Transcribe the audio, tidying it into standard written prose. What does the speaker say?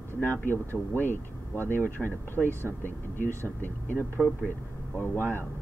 To not be able to wake while they were trying to play something and do something inappropriate or wild.